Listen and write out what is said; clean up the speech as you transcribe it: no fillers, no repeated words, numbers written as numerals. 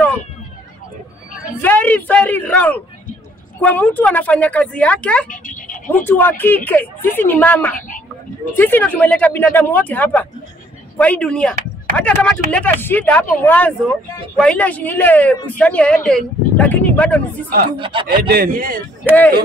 Wrong. Very, very wrong. Kwa mtu anafanya kazi yake, mtu wa kike, sisi ni mama, sisi ndo tumeleta binadamu wote hapa kwa hii dunia. Hata kama tulileta shida hapo mwanzo kwa ile bustani ya Eden, lakini bado ni sisi tu. Eden. Hey.